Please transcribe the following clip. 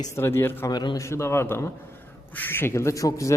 Ekstra diğer kameranın ışığı da vardı ama bu şu şekilde çok güzel.